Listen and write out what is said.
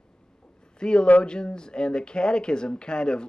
Theologians and the Catechism kind of